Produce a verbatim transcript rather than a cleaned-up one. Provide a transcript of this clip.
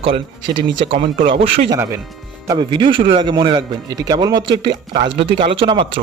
করেন সেটি নিচে কমেন্ট করে অবশ্যই জানাবেন। তবে ভিডিও শুরুর আগে মনে রাখবেন, এটি কেবলমাত্র একটি রাজনৈতিক আলোচনা মাত্র।